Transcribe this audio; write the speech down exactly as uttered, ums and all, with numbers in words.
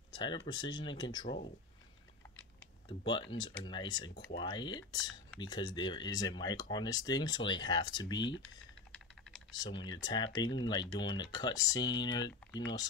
Tighter precision and control. The buttons are nice and quiet because there is a mic on this thing, so they have to be. So when you're tapping, like doing the cut scene or, you know,